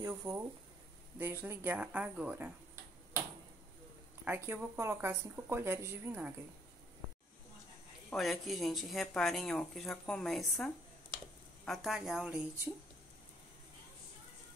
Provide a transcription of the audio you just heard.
Eu vou desligar agora. Aqui eu vou colocar 5 colheres de vinagre. Olha aqui, gente, reparem, ó, que já começa a talhar o leite.